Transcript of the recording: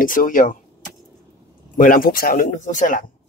Nước suối vô. 15 phút sau nước nó sẽ lạnh.